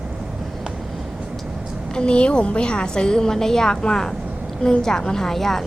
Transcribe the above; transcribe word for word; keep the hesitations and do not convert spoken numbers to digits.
อันนี้ผมไปหาซื้อมาได้ยากมาก เนื่องจากมันหายาก